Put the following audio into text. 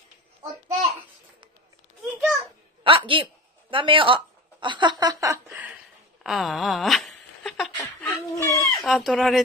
おって。あ、銀。ダメよ。あ、あははは。ああ。あ、取られ。